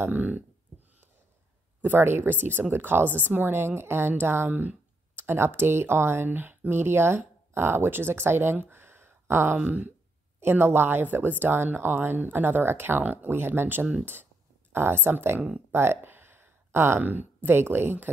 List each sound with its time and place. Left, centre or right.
0.1 s speech: right
1.8 s speech: right
6.2 s speech: right
8.6 s a sound: right
9.7 s speech: right